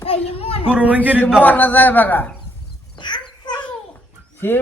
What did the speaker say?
पुरवून गेली बघा. मोलाच आहे बघा. हे.